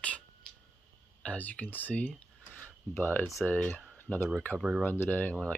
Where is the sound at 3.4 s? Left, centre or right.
Left.